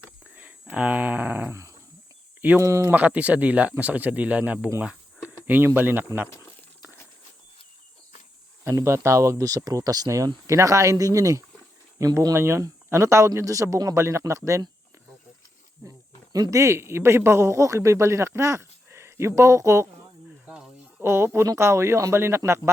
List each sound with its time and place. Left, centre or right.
0.3 s speech: centre
2.6 s speech: right
2.9 s speech: right
8.6 s speech: right
10.2 s speech: right
12.3 s speech: right
13.9 s speech: right
15.9 s speech: right
20.5 s a sound: centre
21.0 s speech: right
21.4 s speech: right